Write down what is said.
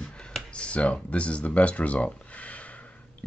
So this is the best result.